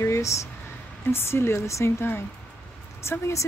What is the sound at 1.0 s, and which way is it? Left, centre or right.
Speech, left.